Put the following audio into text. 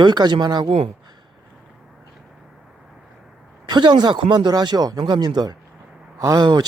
여기까지만 하고 표장사 그만들 하셔, 영감님들. 아유.